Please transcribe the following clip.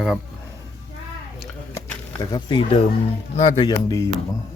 ครับ แต่คัสซีเดิมน่าจะยังดีอยู่มั้ง